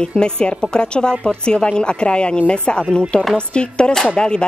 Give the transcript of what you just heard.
Mesiar pokračoval porciovaním a krájaním mäsa a vnútorností, ktoré sa dali